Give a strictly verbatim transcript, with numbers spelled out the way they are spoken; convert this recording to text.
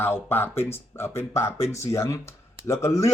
าวปากเป็นเป็นปากเป็นเสียง แล้วก็เลือก